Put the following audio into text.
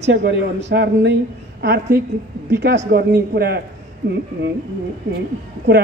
गरे अनुसार नै आर्थिक विकास गर्ने कुरा।